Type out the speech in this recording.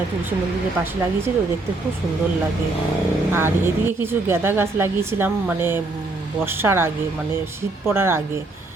তুলসী মন্দিরের পাশে লাগিয়েছি তো দেখতে খুব সুন্দর লাগে। আর এদিকে কিছু গাঁদা গাছ লাগিয়েছিলাম, মানে বর্ষার আগে, মানে শীত পড়ার আগে।